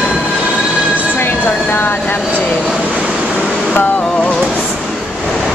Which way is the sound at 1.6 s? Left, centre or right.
Left.